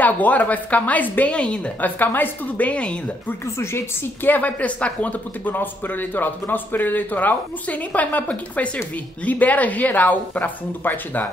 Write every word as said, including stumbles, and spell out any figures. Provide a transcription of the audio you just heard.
Agora vai ficar mais bem ainda, vai ficar mais tudo bem ainda, porque o sujeito sequer vai prestar conta pro Tribunal Superior Eleitoral. O Tribunal Superior Eleitoral, não sei nem mais pra que que vai servir. Libera geral pra fundo partidário.